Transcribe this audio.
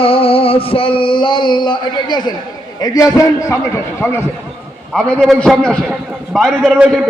সাল্লাল্লাহু। একটু এগিয়ে আসেন, এগিয়ে আসেন, সামনে আসেন, সামনে আসেন। আপনাদের ওই সামনে আসেন, বাইরে যারা রয়েছেন।